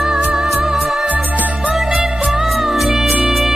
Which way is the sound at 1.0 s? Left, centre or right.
Right.